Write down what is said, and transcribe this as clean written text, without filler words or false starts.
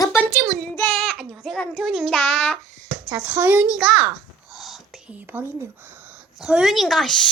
첫 번째 문제. 안녕하세요, 강태훈입니다. 자, 서윤이가 대박이네요. 서윤이가.